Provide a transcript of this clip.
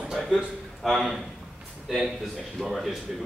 Quite good. Then this is actually wrong right here, should be.